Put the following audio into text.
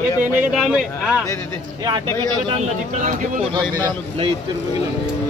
ये देने के दाम है। हाँ, ये आटे के दाम, नजीक का दाम क्यों बोल? नहीं, इतने रुपए किलो।